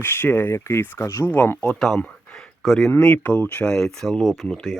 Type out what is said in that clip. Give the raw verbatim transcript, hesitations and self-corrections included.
Ще який скажу вам, отам корінний, получається, лопнутий.